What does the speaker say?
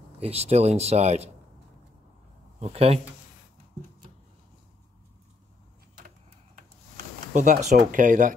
It's still inside. Okay. But that's okay, that